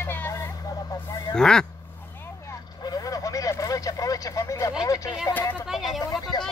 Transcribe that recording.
¿Ah? Bueno, familia, aprovecha, aprovecha, familia, aprovecha. Que llevo la papaya, llevo la papaya.